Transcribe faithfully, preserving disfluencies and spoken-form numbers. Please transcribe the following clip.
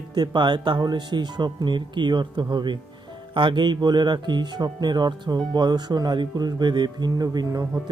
দেখতে পায়, তাহলে সেই স্বপ্নের কী অর্থ হবে? আগেই বলে রাখি, স্বপ্নের অর্থ বয়স ও নারী পুরুষ ভেদে ভিন্ন ভিন্ন হতে।